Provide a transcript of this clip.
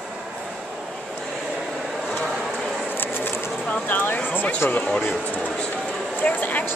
$12. How much are the audio tours? There's actually